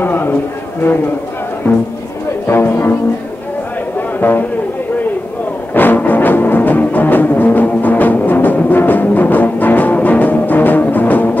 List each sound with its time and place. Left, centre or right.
0.0 s a sound: left
2.4 s speech: left
4.2 s speech: left
5.8 s music: left